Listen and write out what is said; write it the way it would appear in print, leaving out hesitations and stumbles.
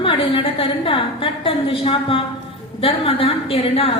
ನಡತರಂಡ ತಟ್ಟಂದು ಶಾಪ, ಧರ್ಮ ದಾಂಟ್ಯರಂಡ.